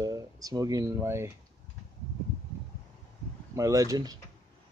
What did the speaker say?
Smoking my Legend.